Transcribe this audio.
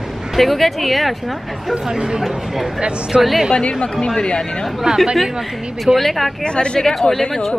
देखो क्या चाहिए आशिमा? छोले, पनीर मखनी बिरयानी ना? हाँ, पनीर मखनी। छोले खा के हर जगह छोले मत।